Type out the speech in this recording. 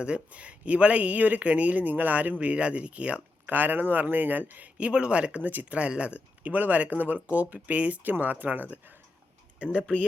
ഇവളെ ഈ ഒരു കെണിയിൽ നിങ്ങളാരും വീഴാതിരിക്കുക. കാരണം എന്ന് പറഞ്ഞു കഴിഞ്ഞാൽ ഇവൾ വരക്കുന്ന ചിത്രമല്ല അത്. ഇവൾ വരക്കുന്ന വെറും കോപ്പി പേസ്റ്റ് മാത്രമാണത്. എന്റെ പ്രിയ.